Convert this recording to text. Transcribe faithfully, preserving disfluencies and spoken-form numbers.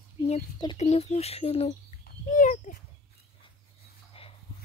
Нет, только не в машину. Нет.